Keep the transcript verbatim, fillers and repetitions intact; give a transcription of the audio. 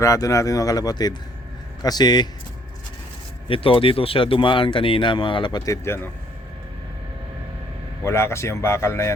Sarado natin, mga kalapatid. Kasi ito, dito siya dumaan kanina, mga kalapatid, yan oh. Wala kasi yung bakal na yan.